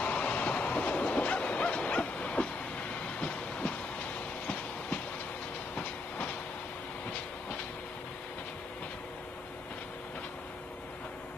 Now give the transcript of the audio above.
(no speech)